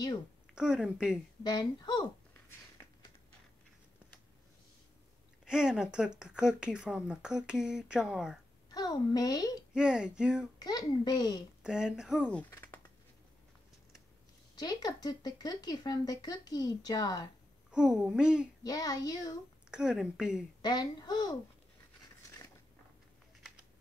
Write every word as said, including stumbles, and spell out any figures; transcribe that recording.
You. Couldn't be. Then who? Hannah took the cookie from the cookie jar. Who, me? Yeah, you. Couldn't be. Then who? Jacob took the cookie from the cookie jar. Who, me? Yeah, you. Couldn't be. Then who?